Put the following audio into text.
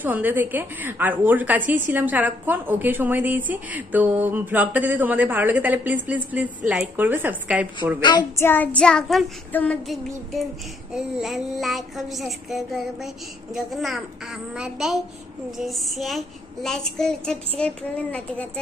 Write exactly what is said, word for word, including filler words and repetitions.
সন্ধ্যে থেকে, আর ওর কাছেই ছিলাম সারাক্ষণ, ওকে সময় দিয়েছি। তো ভ্লগটা যদি তোমাদের ভালো লাগে তাহলে please please please like করবে, সাবস্ক্রাইব করবে। আর যখন তোমাদের ভিডিও লাইক করবে, সাবস্ক্রাইব করবে, যখন আমাদের শেয়ার লাইক করে সাবস্ক্রাইব করলে নাতি।